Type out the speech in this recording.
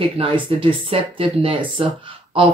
Recognize the deceptiveness of